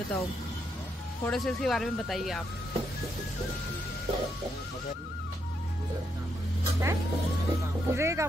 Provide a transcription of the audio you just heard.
बताओ थोड़े से इसके बारे में बताइए आप। हैं? पूजा के काम।